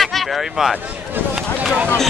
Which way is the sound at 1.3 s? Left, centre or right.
Right.